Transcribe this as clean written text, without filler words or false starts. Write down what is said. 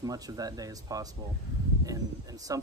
Much of that day as possible in something.